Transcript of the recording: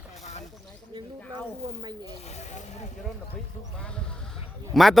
มา